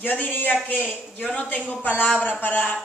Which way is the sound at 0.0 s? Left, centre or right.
Left.